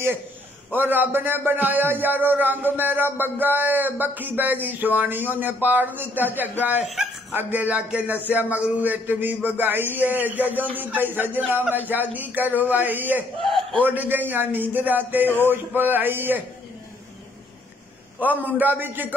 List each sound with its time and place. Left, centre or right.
0.7 s a man's voice: right
6.8 s speech: centre
7.3 s a man's voice: right
13.5 s a sound: centre
13.8 s a man's voice: right
18.2 s a man's voice: right